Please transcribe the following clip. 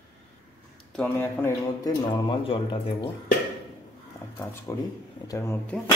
তো আমি এখন এর মধ্যে নর্মাল জলটা দেব। আর কাজ করি, এটার মধ্যে।